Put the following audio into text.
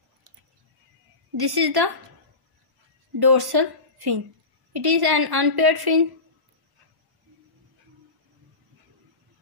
This is the dorsal fin. It is an unpaired fin.